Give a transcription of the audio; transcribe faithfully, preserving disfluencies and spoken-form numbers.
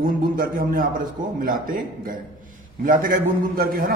बूंद बूंद करके हमने यहाँ पर इसको मिलाते गए, मिलाते गए बूंद बूंद करके, है ना।